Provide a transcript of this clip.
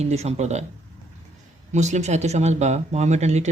হিন্দু সম্প্রদায়। মুসলিম সাহিত্য সমাজ বা মোহামেডান।